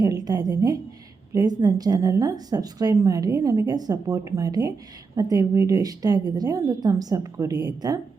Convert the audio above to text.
ಹೇಳ್ತಾ ಇದ್ದೀನಿ. ಪ್ಲೀಸ್ ನನ್ನ ಚಾನಲ್ನ ಸಬ್ಸ್ಕ್ರೈಬ್ ಮಾಡಿ, ನನಗೆ ಸಪೋರ್ಟ್ ಮಾಡಿ. ಮತ್ತು ವಿಡಿಯೋ ಇಷ್ಟ ಆಗಿದರೆ ಒಂದು ಥಮ್ಸಪ್ ಕೊಡಿ, ಆಯಿತಾ?